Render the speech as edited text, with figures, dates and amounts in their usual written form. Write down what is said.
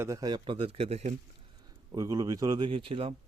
দেখাই আপনাদেরকে, দেখেন ওইগুলো ভিতরে দেখিয়েছিলাম।